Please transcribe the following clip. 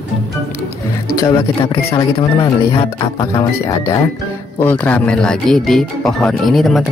Coba kita periksa lagi teman-teman, lihat apakah masih ada Ultraman lagi di pohon ini teman-teman.